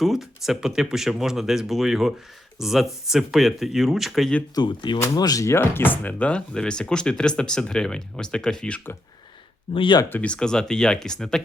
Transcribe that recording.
Тут це по типу, щоб можна десь було його зацепити. І ручка є тут. І воно ж якісне, да? Дивися, коштує 350 гривень. Ось така фішка. Ну як тобі сказати якісне? Так.